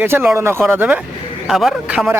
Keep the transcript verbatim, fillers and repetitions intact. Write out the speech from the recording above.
গেছে, লড়না করা যাবে আবার খামারে।